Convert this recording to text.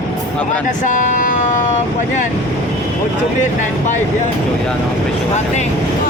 Mga Mga brand. nasa, kanyan, 8,000, 9,500 yan. So yan ang presyo niya. Starting.